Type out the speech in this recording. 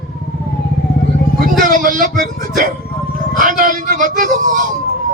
குஞ்சரம் அல்ல பெருந்தச்சர். ஆனால் இன்று மத்த சமூகம்.